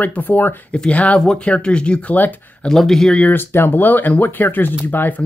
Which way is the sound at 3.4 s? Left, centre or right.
Left.